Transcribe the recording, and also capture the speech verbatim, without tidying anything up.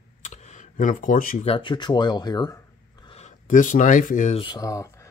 And of course, you've got your choil here. This knife is uh,